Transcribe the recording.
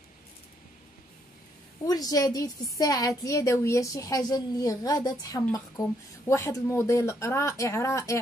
والجديد في الساعات اليدوية، شي حاجة اللي غادا تحمقكم، واحد الموديل رائع رائع.